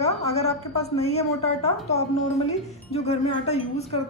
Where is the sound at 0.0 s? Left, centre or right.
Centre.